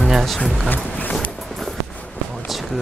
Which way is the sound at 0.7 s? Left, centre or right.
Left.